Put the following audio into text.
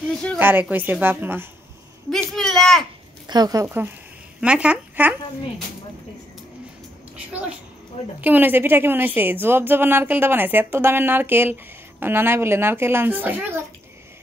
কারে কইছে বাপ মা। বিসমিল্লাহ। খাও খাও খাও মা, খান খান। কেমন হয়েছে পিঠা? কেমন হয়েছে? জব জব নারকেলটা বানাইছে, এত দামের নারকেল, নানাই বলে নারকেল আনছে।